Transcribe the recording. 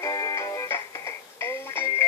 (no speech)